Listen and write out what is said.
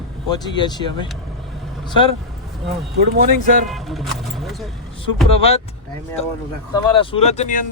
પહોંચી ગયા છીએ અમે. Sir, good morning sir, સુપ્રભાત. ટાઈમે આવવાનું રાખો. તમારા સુરતની અંદર.